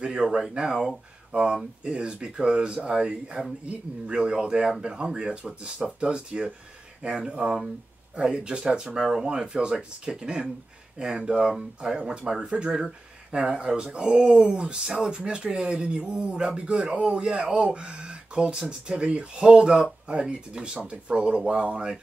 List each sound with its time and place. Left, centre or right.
0.0 s speech: centre